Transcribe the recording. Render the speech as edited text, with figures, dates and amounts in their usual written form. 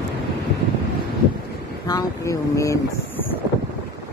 Thank you means.